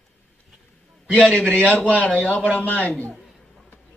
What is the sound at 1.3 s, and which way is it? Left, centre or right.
A man's voice, left.